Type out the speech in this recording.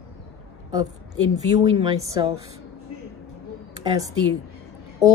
Of in viewing myself as the